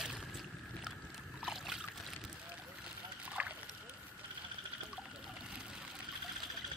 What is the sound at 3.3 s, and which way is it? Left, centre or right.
Rowboat, centre.